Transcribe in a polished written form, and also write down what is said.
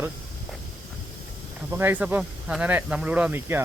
അപ്പം ഗൈസ്, അപ്പം അങ്ങനെ നമ്മളിവിടെ നിൽക്കുകയാണ്.